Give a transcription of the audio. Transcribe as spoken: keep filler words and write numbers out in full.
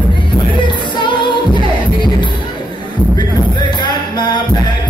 But it's okay, because they got my back.